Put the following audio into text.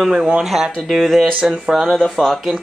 We won't have to do this in front of the fucking